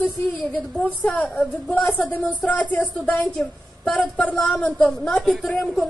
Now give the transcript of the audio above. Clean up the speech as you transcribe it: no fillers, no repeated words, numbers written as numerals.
Софії відбулася демонстрація студентів перед парламентом на підтримку.